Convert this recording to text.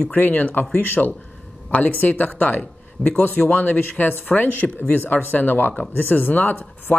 Ukrainian official Alexei Takhtai. Because Yovanovitch has friendship with Arsen Avakov, this is not